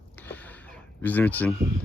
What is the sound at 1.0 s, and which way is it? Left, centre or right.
Speech, centre.